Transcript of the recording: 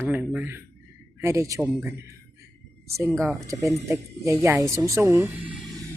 หนึ่งมา ให้ได้ชมกัน ซึ่งก็จะเป็นตึกใหญ่ ๆ สูงๆ